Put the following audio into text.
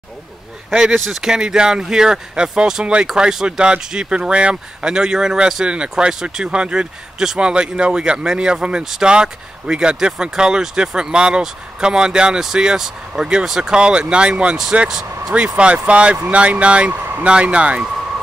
Hey, this is Kenny down here at Folsom Lake Chrysler Dodge Jeep and Ram. I know you're interested in a Chrysler 200. Just want to let you know we got many of them in stock. We got different colors, different models. Come on down and see us or give us a call at 916-355-9999.